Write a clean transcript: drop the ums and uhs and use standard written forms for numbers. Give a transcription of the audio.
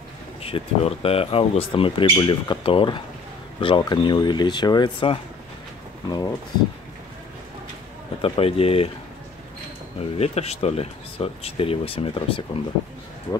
4 августа мы прибыли в Котор. Жалко, не увеличивается. Ну вот. Это, по идее, ветер, что ли? 4,8 метров в секунду. Вот.